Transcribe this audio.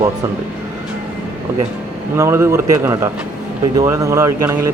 Box ഉണ്ട്. Okay, നമ്മളിത് വൃത്തിയാക്കണം കേട്ടോ. അപ്പോൾ ഇതുപോലെ നിങ്ങൾ അഴിക്കുകയാണെങ്കിൽ.